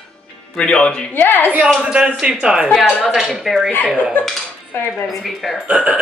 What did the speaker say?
Radiology. Yes. We all did that at the same time. Yeah, that was actually very fair. Yeah. Sorry, baby. Let's be fair.